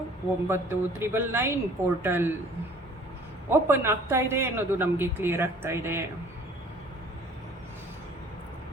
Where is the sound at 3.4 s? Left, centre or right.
Centre.